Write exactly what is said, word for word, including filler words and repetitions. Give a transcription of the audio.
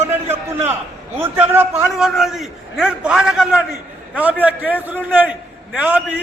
నేను చెప్తున్నా, ఉద్యమంలో పాల్గొన్నది నేను బాధగలని. నా మీద కేసులున్నాయి. నా మీద.